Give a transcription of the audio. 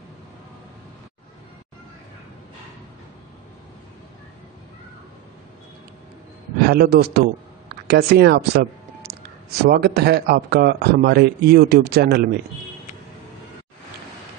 Hello दोस्तों, कैसे हैं आप सब। स्वागत है आपका हमारे YouTube channel में।